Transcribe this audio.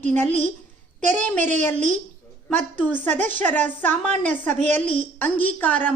ನಿಟ್ಟಿನಲ್ಲಿ ತೆರೆಮೆರೆಯಲ್ಲಿ ಮತ್ತು ಸದಸ್ಯರ ಸಾಮಾನ್ಯ ಸಭೆಯಲ್ಲಿ ಅಂಗೀಕಾರ.